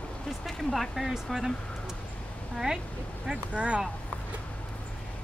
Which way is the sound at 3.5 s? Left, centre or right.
Right.